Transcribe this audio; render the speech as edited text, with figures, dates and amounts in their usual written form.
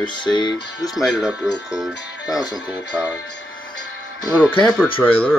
Just made it up real cool. Found some cool tires. A little camper trailer.